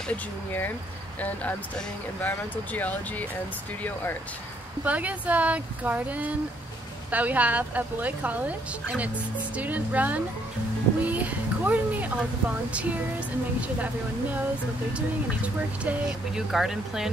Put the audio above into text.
A junior, and I'm studying environmental geology and studio art. Bug is a garden that we have at Beloit College, and it's student run. We coordinate all the volunteers and make sure that everyone knows what they're doing in each workday. We do garden planning.